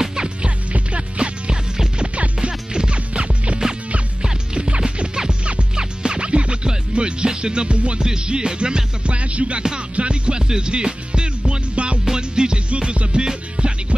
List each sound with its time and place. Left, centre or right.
0.0 s music: centre
12.6 s music: right